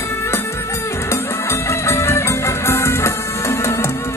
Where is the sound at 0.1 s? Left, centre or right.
Left.